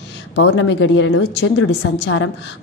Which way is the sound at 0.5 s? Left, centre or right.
Left.